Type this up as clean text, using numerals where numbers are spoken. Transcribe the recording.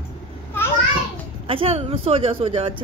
अच्छा सो जाओ सो जाओ। अच्छा।